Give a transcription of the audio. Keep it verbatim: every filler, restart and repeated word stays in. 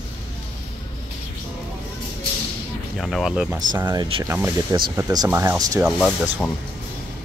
Y'all know I love my signage, and I'm gonna get this and put this in my house too. I love this one.